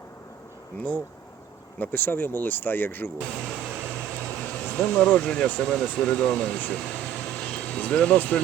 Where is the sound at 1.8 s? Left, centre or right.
Left.